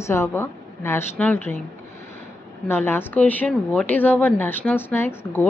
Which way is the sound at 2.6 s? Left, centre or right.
Centre.